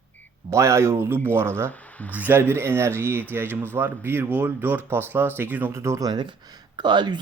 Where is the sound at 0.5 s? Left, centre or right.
Right.